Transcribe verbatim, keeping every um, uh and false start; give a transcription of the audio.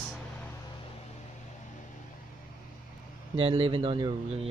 Then leave it on your.